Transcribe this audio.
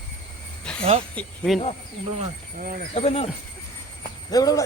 മീൻ.